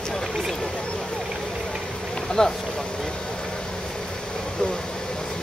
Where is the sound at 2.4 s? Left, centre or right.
Centre.